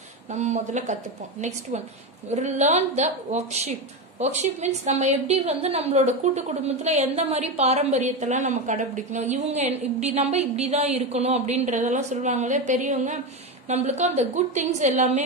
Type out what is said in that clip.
நம்ம முதல்ல கற்றுப்போம். Next one, learn the worship. Worship means நம்ம எப்படி வந்து நம்மளோட கூட்டு குடும்பத்துல எந்த மாதிரி பாரம்பரியத்தெல்லாம் நம்ம கடைபிடிக்கணும், இவங்க இப்படி நம்ம இப்படிதான் இருக்கணும் அப்படின்றதெல்லாம் சொல்லுவாங்களே பெரியவங்க. நம்மளுக்கு அந்த குட் திங்ஸ் எல்லாமே.